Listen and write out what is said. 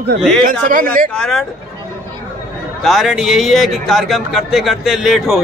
Late आने का कारण यही है कि कार्यक्रम करते करते लेट हो।